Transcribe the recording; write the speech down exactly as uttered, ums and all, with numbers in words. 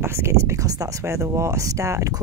Basket is because that's where the water started coming.